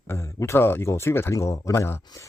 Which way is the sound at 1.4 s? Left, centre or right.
Left.